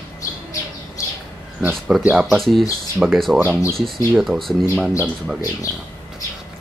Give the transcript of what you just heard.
Nah, seperti apa sih sebagai seorang musisi atau seniman dan sebagainya.